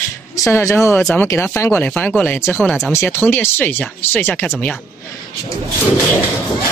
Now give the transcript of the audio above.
上上之后，咱们给它翻过来，翻过来之后呢，咱们先通电试一下，试一下看怎么样。